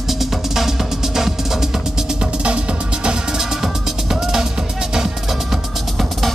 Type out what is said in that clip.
(no speech)